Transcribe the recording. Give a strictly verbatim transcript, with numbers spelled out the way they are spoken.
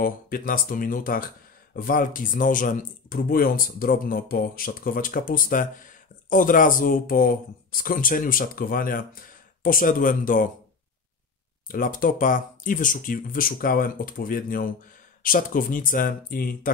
Po piętnastu minutach walki z nożem, próbując drobno poszatkować kapustę, od razu po skończeniu szatkowania poszedłem do laptopa i wyszuki, wyszukałem odpowiednią szatkownicę i tak.